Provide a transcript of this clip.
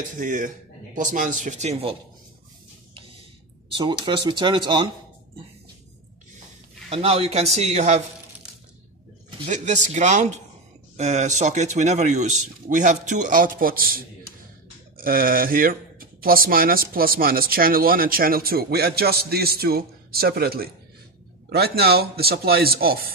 The plus minus 15 volt. So first we turn it on, and now you can see you have this ground socket we never use. We have two outputs here, plus minus, plus minus, channel 1 and channel 2. We adjust these two separately. Right now the supply is off.